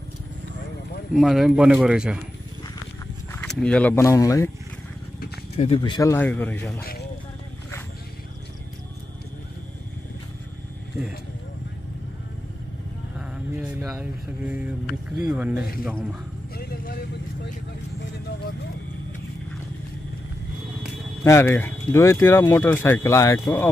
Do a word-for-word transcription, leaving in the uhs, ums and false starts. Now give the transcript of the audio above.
मा चाहिँ बनेको रहेछ। यसलाई बनाउनलाई यति पैसा लागेको रहेछ होला। ए हामी अहिले आइसक्यो यो बिक्री भन्ने गाउँमा। अरे दुवैतिर मोटरसाइकल आएको।